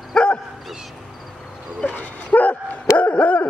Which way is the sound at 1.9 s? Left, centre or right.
Left.